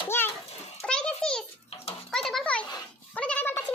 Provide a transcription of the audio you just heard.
নিয়ে আয়। কোথায় রেখে এসেছিস? কই তোর বল কই? কোনো জায়গায় বল পাচ্ছি।